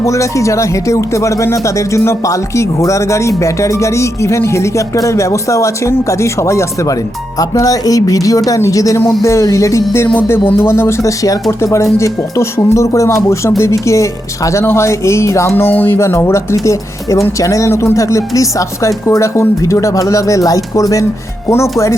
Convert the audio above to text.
বলে রাখি, যারা হেঁটে উঠতে পারবেন না তাদের জন্য পালকি, ঘোড়ার গাড়ি, ব্যাটারি গাড়ি, ইভেন হেলিকপ্টারের ব্যবস্থাও আছেন, কাজেই সবাই আসতে পারেন। আপনারা এই ভিডিওটা নিজেদের মধ্যে, রিলেটিভদের মধ্যে, বন্ধুবান্ধবের সাথে শেয়ার করতে পারেন যে কত সুন্দর করে মা বৈষ্ণব দেবীকে সাজানো হয় এই রামনবমী বা নবরাত্রিতে। এবং চ্যানেলে নতুন থাকলে প্লিজ সাবস্ক্রাইব করে রাখুন। ভিডিওটা ভালো লাগলে লাইক করবেন। কোনো কোয়ারি।